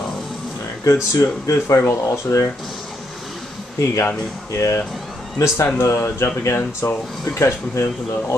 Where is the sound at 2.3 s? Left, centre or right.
Left.